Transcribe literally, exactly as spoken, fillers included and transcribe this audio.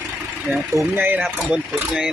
เนี่ยตูมใหญ่นะครับตำบลตูมใหญ่